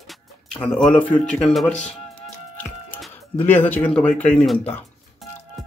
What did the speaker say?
And all of you chicken lovers, Delhi ऐसा chicken तो भाई कहीं नहीं बनता।